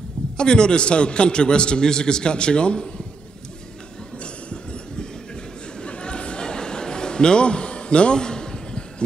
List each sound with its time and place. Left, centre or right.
0.4 s a man's voice: left
4.2 s train: left
5.8 s a sound: left